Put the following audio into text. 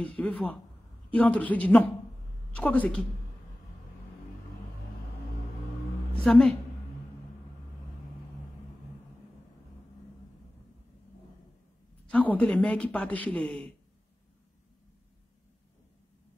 Je vais voir. Il rentre le soir, il dit non. Je crois que c'est qui? C'est sa mère. Sans compter les mères qui partent chez les...